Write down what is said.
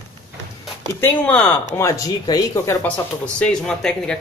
E tem uma dica aí que eu quero passar para vocês, uma técnica.